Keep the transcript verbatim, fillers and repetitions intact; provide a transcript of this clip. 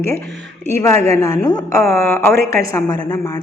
ಇವಾಗ ನಾನು ಅವರೆಕಾಳು ಸಾಂಬಾರನ್ನು ಮಾಡ್ತೀನಿ.